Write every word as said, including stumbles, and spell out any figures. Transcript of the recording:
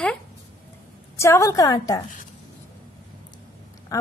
है चावल का आटा।